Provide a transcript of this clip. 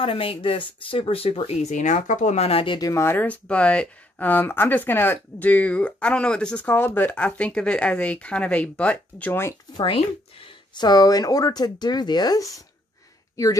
How to make this super, super easy. Now, a couple of mine I did do miters, but I'm just going to do, I don't know what this is called, but I think of it as a kind of a butt joint frame. So in order to do this, you're